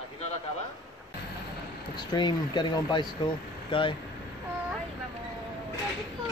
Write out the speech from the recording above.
Extreme getting on bicycle guy.